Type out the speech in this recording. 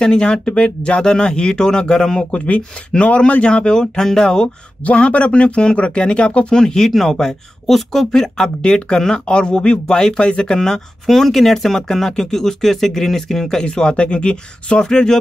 यानी जहाँ पे ज़्यादा ना हीट हो ना गर्म हो, कुछ भी नॉर्मल जहाँ पे हो, ठंडा हो, वहाँ पर अपने फ़ोन को रखें, यानी कि आपका फ़ोन हीट ना हो पाए, उसको फिर अपडेट करना, और वो भी वाईफाई से करना, फ़ोन के नेट से मत करना, क्योंकि उसकी वजह से ग्रीन स्क्रीन का इशू आता है, क्योंकि सॉफ्टवेयर जो है।